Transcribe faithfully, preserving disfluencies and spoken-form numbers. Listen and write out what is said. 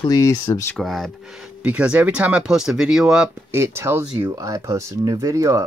Please subscribe, because every time I post a video up, it tells you I posted a new video up.